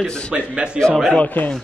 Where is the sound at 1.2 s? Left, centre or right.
Left.